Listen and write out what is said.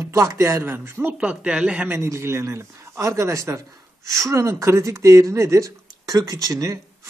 Mutlak değer vermiş. Mutlak değerle hemen ilgilenelim. Arkadaşlar şuranın kritik değeri nedir? Kök içini.